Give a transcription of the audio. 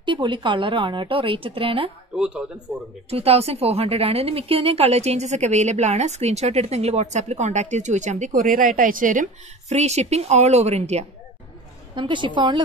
അടിപൊളി കളറാണ് കേട്ടോ. റേറ്റ് എത്രയാണ്? 2400. 2400 ആണ്. ഇതിന് മിക്കതിനും കളർ ചേഞ്ചസ് ഒക്കെ അവൈലബിൾ ആണ്. സ്ക്രീൻഷോട്ട് എടുത്ത് നിങ്ങൾ വാട്സാപ്പിൽ കോൺടാക്ട് ചെയ്ത് ചോദിച്ചാൽ മതി. കൊറിയർ ആയിട്ട് അയച്ചു തരും. Free shipping all over India. നമുക്ക് ഷിഫോണിൽ.